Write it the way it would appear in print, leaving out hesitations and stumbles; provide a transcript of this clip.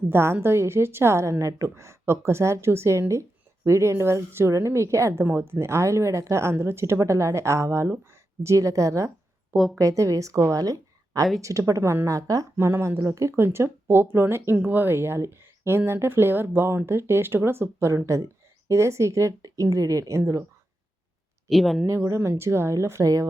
దాంతో చేసే చారు అన్నట్టు. ఒక్కసారి చూసేయండి, వీడియో ఎండ్ వరకు చూడండి, మీకే అర్థమవుతుంది. ఆయిల్ వేడాక అందులో చిటపటలాడే ఆవాలు, జీలకర్ర పోపుకైతే వేసుకోవాలి. అవి చిటపటమన్నాక మనం అందులోకి కొంచెం పోపులోనే ఇంగువ వేయాలి. ఏంటంటే ఫ్లేవర్ బాగుంటుంది, టేస్ట్ కూడా సూపర్ ఉంటుంది. ఇదే సీక్రెట్ ఇంగ్రీడియంట్ ఇందులో. ఇవన్నీ కూడా మంచిగా ఆయిల్లో ఫ్రై అవ్వాలి.